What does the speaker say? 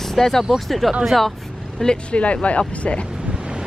There's our bus that dropped us off. We're literally like right opposite.